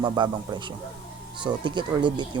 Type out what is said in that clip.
Mababang presyo. So, take it or leave it.